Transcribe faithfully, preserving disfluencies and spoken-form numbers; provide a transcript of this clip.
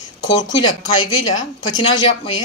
Korkuyla, kaygıyla patinaj yapmayı.